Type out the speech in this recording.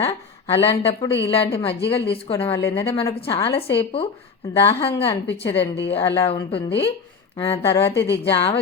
అలాంటప్పుడు ఇలాంటి మజ్జిగలు తీసుకోవడం వల్ల ఏంటంటే మనకు చాలాసేపు దాహంగా అనిపించదండి, అలా ఉంటుంది. తర్వాత ఇది జావ.